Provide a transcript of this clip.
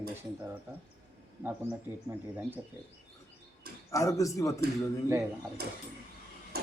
చేసిన తర్వాత నాకున్న ట్రీట్మెంట్ ఇదని చెప్పేది. ఆరోగ్యశ్రీ వర్తించదు? లేదు, ఆరోగ్యశ్రీ.